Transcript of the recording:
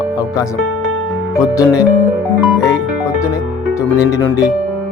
అవకాశం. పొద్దున్నే 9 నుండి.